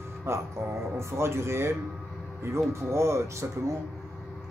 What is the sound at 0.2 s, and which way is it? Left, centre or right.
A man's voice, right.